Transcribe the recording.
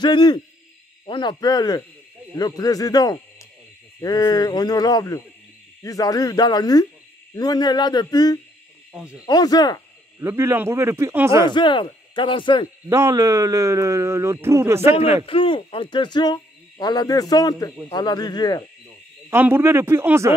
Génie, on appelle le président et honorable. Ils arrivent dans la nuit. Nous, on est là depuis 11 heures. Le but est embourbé depuis 11 heures. 11h45. Dans le trou de 7 mètres. Dans le trou en question, à la descente à la rivière. Embourbé depuis 11 heures.